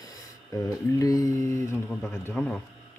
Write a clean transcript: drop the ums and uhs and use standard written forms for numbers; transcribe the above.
Les endroits barrettes de RAM, alors.